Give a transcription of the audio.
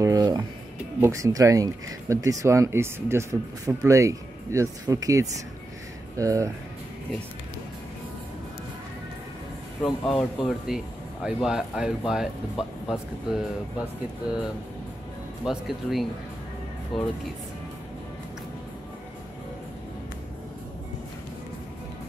Boxing training, but this one is just for play, just for kids. Yes. From our poverty, I will buy the basket ring for the kids.